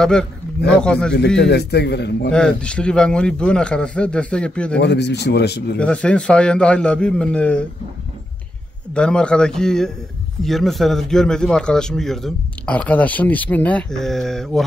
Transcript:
Beraber Evet, biz birlikte destek verelim. He, dişligi vengoni böne karası destek yapıyor. O da bizim için uğraşıp duruyor. Ya da senin sayende Halil abi ben Danimarka'daki 20 senedir görmediğim arkadaşımı gördüm. Arkadaşın ismi ne? Orhan.